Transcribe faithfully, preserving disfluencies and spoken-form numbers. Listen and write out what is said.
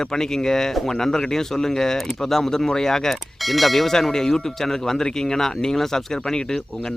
பண்ணிக்கிங்க, உங்கள் நண்பர்கிட்டையும் சொல்லுங்கள். இப்போ தான் முதன்முறையாக இந்த விவசாயினுடைய யூடியூப் சேனலுக்கு வந்திருக்கீங்கன்னா நீங்களும் சப்ஸ்கிரைப் பண்ணிக்கிட்டு உங்கள்.